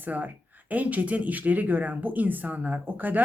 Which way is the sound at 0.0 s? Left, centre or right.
Right.